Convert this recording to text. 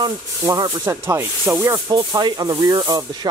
100% tight. So we are full tight on the rear of the